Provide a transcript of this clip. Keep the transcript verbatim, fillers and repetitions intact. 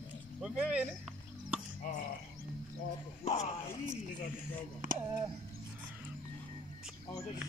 Upfi mini? Ah, yini.